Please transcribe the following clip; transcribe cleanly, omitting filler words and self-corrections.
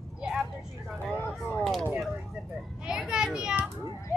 Yeah, after she's on. Oh. Natalie, zip it. Hey, you're good, Mia.